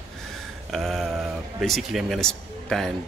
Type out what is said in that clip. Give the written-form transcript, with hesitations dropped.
Basically, I'm gonna spend